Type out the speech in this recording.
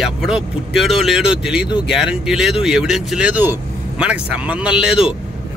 ఎవడో పుట్టాడో లేడో తెలియదు, గ్యారంటీ లేదు, ఎవిడెన్స్ లేదు, మనకు సంబంధం లేదు.